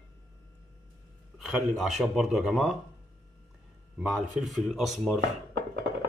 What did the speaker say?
خل الأعشاب برضو يا جماعة مع الفلفل الأسمر.